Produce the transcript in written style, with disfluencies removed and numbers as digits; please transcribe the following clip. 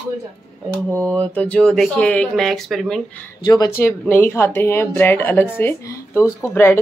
ओहो, तो जो देखिए एक नया एक्सपेरिमेंट, जो बच्चे नहीं खाते हैं ब्रेड अलग से, तो उसको ब्रेड।